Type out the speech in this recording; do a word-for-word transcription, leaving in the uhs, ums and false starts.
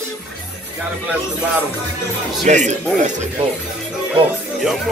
Gotta bless the bottle. Bless it, bless it, boom, boom. Yeah,